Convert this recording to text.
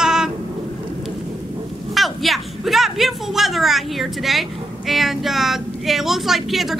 Oh yeah, we got beautiful weather out here today, and it looks like kids are